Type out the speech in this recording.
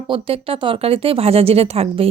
প্রত্যেকটা তরকারিতেই ভাজা জিরে থাকবেই।